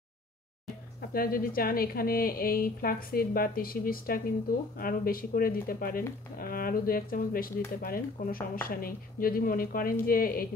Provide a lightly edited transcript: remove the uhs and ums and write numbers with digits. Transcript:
আপনারা যদি চান এখানে এই ফ্লাক্সিড বা তিসি বীজটা কিন্তু আরও বেশি করে দিতে পারেন, আরও 2-1 চামচ বেশি দিতে পারেন, কোনো সমস্যা নেই। যদি মনে করেন যে এই